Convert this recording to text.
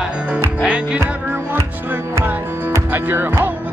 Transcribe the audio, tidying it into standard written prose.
And you never once look back at your home.